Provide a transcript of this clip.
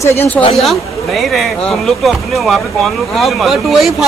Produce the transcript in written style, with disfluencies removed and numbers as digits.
Again, sorry. हाँ। नहीं रे, तुम लोग तो अपने वहाँ पे कौन लोग हाँ, बट वही।